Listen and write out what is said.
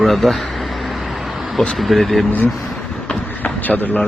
Burada Bozkır Belediye'mizin çadırları.